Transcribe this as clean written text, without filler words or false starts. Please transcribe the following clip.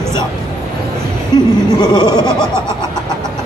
So.